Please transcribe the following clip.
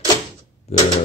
The